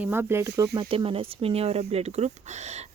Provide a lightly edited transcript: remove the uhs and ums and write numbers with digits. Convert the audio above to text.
ನಿಮ್ಮ blood group ಮತ್ತು ಮನಸ್ವಿನಿ ಅವರ ಬ್ಲಡ್ ಗ್ರೂಪ್.